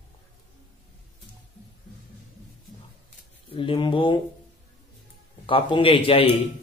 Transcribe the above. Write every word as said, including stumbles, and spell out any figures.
लिंबू कापून घ्यायचे आहे.